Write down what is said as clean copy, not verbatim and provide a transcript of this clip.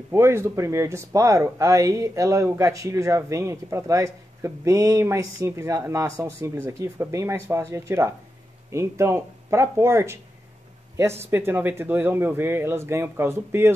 Depois do primeiro disparo, aí o gatilho já vem aqui para trás, fica bem mais simples na ação simples aqui, fica bem mais fácil de atirar. Então, para porte, essas PT92, ao meu ver, elas ganham por causa do peso.